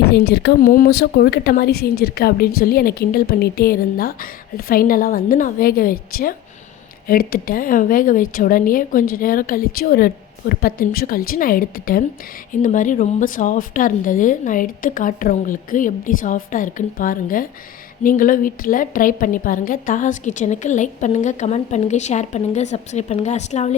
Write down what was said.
செஞ்சுருக்க, மோமோஸாக கொழுக்கட்டை மாதிரி செஞ்சுருக்க அப்படின்னு சொல்லி என்னை கிண்டல் பண்ணிகிட்டே இருந்தா. ஃபைனலாக வந்து நான் வேக வச்சு எடுத்துட்டேன். வேக வச்ச உடனே கொஞ்சம் நேரம் கழித்து ஒரு 10 நிமிஷம் கழித்து நான் எடுத்துட்டேன். இந்த மாதிரி ரொம்ப சாஃப்டாக இருந்தது. நான் எடுத்து காட்டுறேன் உங்களுக்கு எப்படி சாஃப்டாக இருக்குதுன்னு பாருங்கள். நீங்களும் வீட்டில் ட்ரை பண்ணி பாருங்கள். தாஹாஸ் கிச்சனுக்கு லைக் பண்ணுங்கள், கமெண்ட் பண்ணுங்கள், ஷேர் பண்ணுங்கள், சப்ஸ்கிரைப் பண்ணுங்கள். அஸ்ஸலாமு.